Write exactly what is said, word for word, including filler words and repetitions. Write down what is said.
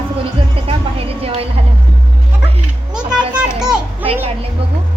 असं कोणी करतं का बाहेर जेवायला आलं? मी काय काढतोय? काय काढलंय बघू.